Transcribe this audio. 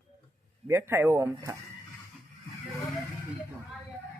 બેઠા એવો અમથા.